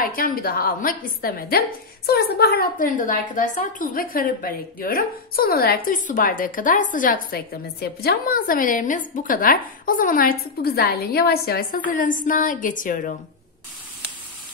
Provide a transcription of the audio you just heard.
Derken bir daha almak istemedim. Sonrasında baharatlarında da arkadaşlar tuz ve karabiber ekliyorum. Son olarak da 3 su bardağı kadar sıcak su eklemesi yapacağım. Malzemelerimiz bu kadar. O zaman artık bu güzelliğin yavaş yavaş hazırlanışına geçiyorum.